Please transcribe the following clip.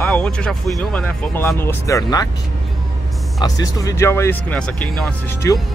Ontem eu já fui numa, né? Fomos lá no Osternack. Assista o vídeo aí, criança. Quem não assistiu.